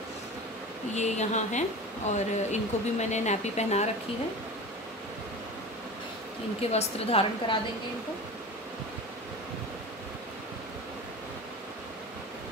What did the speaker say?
ये यहाँ हैं और इनको भी मैंने नैपी पहना रखी है। इनके वस्त्र धारण करा देंगे इनको।